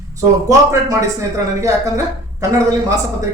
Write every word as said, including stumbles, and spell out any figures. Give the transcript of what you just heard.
So cooperate ಮಾಡಿ ಸ್ನೇಹಿತರೆ ನನಗೆ, ಯಾಕಂದ್ರೆ ಕನ್ನಡದಲ್ಲಿ ಮಾಸಪತ್ರಿಕೆ.